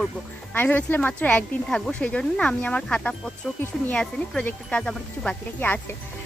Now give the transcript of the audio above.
আমি ভেবেছিলাম মাত্র একদিন থাকবো, সেই জন্য না আমি আমার খাতাপত্র কিছু নিয়ে আসিনি। প্রজেক্টের কাজ আমার কিছু বাকি টাকি আছে।